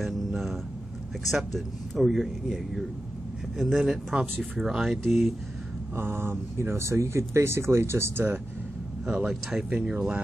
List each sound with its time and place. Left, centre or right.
1.3 s speech: centre
3.8 s speech: centre
5.9 s speech: right
9.0 s speech: centre
9.7 s speech: right